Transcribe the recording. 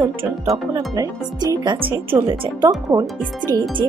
নিয়ন্ত্রণ তখন আপনার স্ত্রীর কাছে চলে যায়। তখন স্ত্রী যে